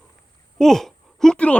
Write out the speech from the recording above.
오, 흙 들어가.